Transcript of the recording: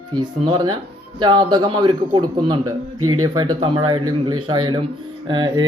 Fees എന്ന് പറഞ്ഞാൽ ജാതകം അവർക്ക് കൊടുക്കുന്നുണ്ട്. PDF ആയിട്ട് തമിഴായാലും ഇംഗ്ലീഷായാലും.